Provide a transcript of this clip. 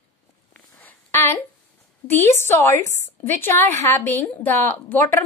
And these salts which are having the water